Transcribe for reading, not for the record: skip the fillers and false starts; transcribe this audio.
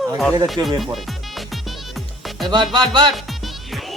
আগে দেখতে হবে এরপরে। But but but.